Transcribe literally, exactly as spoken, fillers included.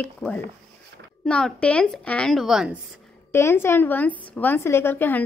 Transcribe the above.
Equal. Now tens and ones, tens and ones, one से लेकर के hundred.